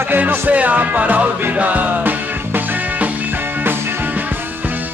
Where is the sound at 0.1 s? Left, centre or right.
Right.